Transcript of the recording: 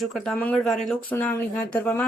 કરતા મંગળવારે લોક સુનાવણી હાથ ધરવામાં.